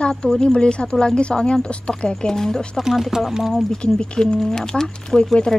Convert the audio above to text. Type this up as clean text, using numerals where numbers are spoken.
Satu ini beli satu lagi soalnya untuk stok ya, geng. Untuk stok nanti kalau mau bikin-bikin apa kue-kue.